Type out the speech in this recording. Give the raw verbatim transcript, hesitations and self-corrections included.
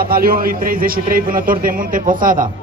Batalionului treizeci și trei Vânători de Munte Posada.